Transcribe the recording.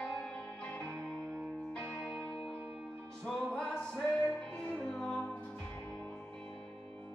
So I sail on.